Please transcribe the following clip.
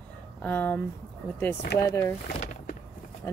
With this weather.